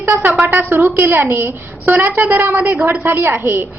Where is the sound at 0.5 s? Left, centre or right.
Right.